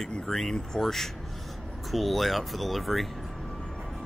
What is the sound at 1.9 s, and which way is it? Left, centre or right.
Speech, centre.